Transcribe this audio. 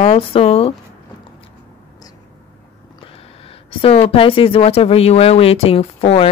Also, so Pisces, whatever you were waiting for,